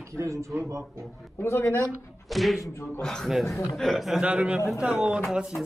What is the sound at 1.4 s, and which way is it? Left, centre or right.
Speech, left.